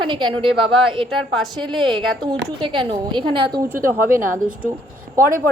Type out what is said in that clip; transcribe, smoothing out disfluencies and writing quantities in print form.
এখানে কেন রে বাবা? এটার পাশে লেখ, এত উঁচুতে কেন? এখানে এত উঁচুতে হবে না দুষ্টু, পরে পরে।